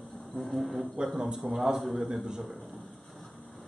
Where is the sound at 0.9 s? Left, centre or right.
Centre.